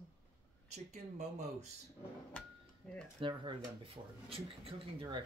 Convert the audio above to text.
Chicken momos. Yeah. Never heard of them before. Cooking directions.